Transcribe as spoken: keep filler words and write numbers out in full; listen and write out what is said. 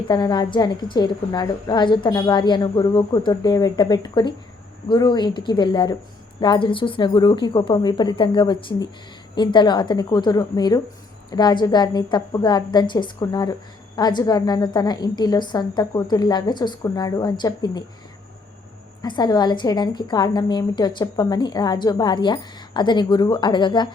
తన రాజ్యానికి చేరుకున్నాడు. రాజు తన భార్యను, గురువు కూతుర్ని వెంటబెట్టుకుని గురువు ఇంటికి వెళ్ళారు. రాజును చూసిన గురువుకి కోపం విపరీతంగా వచ్చింది. ఇంతలో అతని కూతురు, మీరు రాజుగారిని తప్పుగా అర్థం చేసుకున్నారు. రాజుగారు నన్ను తన ఇంటిలో సొంత కూతురిలాగా చూసుకున్నాడు అని చెప్పింది. అసలు అలా చేయడానికి కారణం ఏమిటో చెప్పమని రాజు భార్య అతని గురువు అడగగా.